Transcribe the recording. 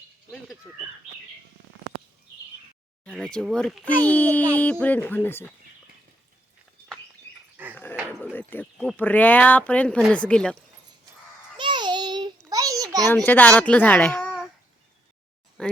बंद कर छोटा. झाडाच्या वरतीपर्यंत फणस आहे. बघा, त्या कोपऱ्यापर्यंत फणस गेलं. हे आमच्या दारातलं झाड आहे.